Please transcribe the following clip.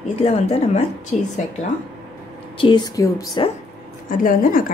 இதில் வந்து நம்ம சீஸ் வைக்கலாம். சீஸ் க்யூப்ஸு அதில் வந்து நான்